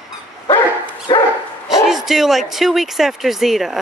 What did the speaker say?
She's due like 2 weeks after Zeta.